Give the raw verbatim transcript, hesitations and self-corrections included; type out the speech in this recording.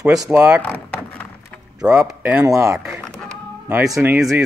Twist lock, drop and lock. Nice and easy.